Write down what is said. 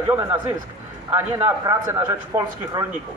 Na zysk, a nie na pracę na rzecz polskich rolników.